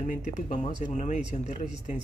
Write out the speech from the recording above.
Pues vamos a hacer una medición de resistencia.